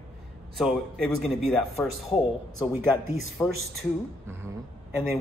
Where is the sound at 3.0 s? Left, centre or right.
Right.